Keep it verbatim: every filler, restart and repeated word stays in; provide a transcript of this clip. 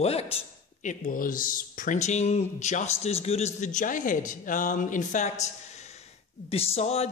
Worked. It was printing just as good as the J-Head. Um, in fact, besides